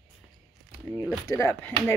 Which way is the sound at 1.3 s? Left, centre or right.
Centre.